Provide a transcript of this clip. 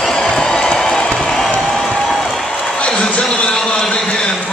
Ladies and gentlemen, how about a big hand?